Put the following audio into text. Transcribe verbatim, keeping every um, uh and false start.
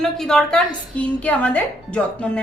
কি দরকার? স্কিনকে আমাদের যত্ন নেওয়া।